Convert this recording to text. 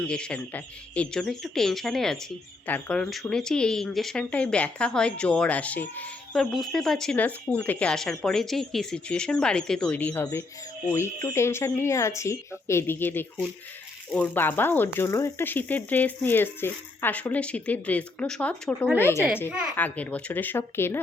ইঞ্জেকশনটা। এর জন্য একটু টেনশানে আছি, তার কারণ শুনেছি এই ইঞ্জেকশনটায় ব্যথা হয়, জ্বর আসে। এবার বুঝতে পারছি না স্কুল থেকে আসার পরে যে কী সিচুয়েশান বাড়িতে তৈরি হবে, ওই একটু টেনশান নিয়ে আছি। এদিকে দেখুন ওর বাবা ওর জন্য একটা শীতের ড্রেস নিয়ে এসছে। আসলে শীতের ড্রেসগুলো সব ছোট হয়ে গেছে, আগের বছরের সব কেনা।